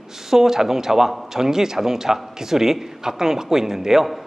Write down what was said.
수소 자동차와 전기 자동차 기술이 각광받고 있는데요.